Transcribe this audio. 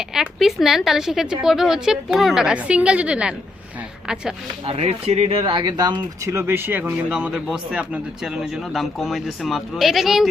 এক পিস নেন তাহলে সেক্ষেত্রে পড়বে হচ্ছে 15 টাকা, সিঙ্গেল যদি নেন। হ্যাঁ। আচ্ছা। আর রেড চেরিটার আগে দাম ছিল বেশি, এখন কিন্তু আমাদের বসে আপনাদের চ্যানেলের জন্য দাম কমাই দিয়েছে মাত্র এটা।